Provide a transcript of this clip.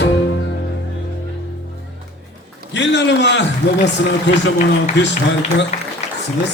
Gelin hanıma, babasına kocaman alkış, harikasınız.